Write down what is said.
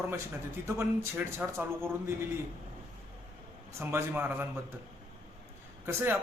Information येते, तिथं पण छेडछाड चालू करून दिलेली आहे संभाजी महाराजांबद्दल. कसं आहे?